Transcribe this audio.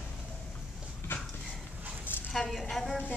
Have you ever been